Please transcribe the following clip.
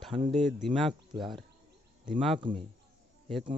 ठंडे दिमाग में एक।